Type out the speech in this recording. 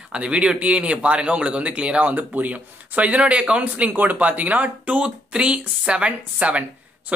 அந்த video DNA பாருங்க, உங்களுக்கு வந்து கிளியரா வந்து புரியும். ஸோ இதனுடைய கவுன்சிலிங் கோடு பார்த்தீங்கன்னா 2377. ஸோ.